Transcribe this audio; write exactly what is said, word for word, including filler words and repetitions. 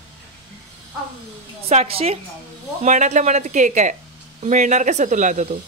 साक्षी, मनातल्या मनात केक आहे, मिळणार कसं तुला आता तू?